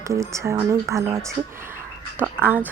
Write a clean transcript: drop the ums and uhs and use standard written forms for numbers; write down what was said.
ইচ্ছায় অনেক ভালো আছি। তো আজ